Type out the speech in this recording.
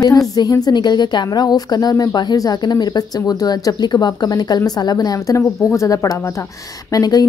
ना ज़हन से निकल गया कैमरा ऑफ करना, और मैं बाहर जाके ना मेरे पास वो चपली कबाब का मैंने कल मसाला बनाया हुआ था ना, वो बहुत ज़्यादा पड़ा हुआ था। मैंने कहा।